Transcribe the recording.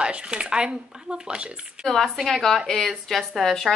Because I love blushes. The last thing I got is just the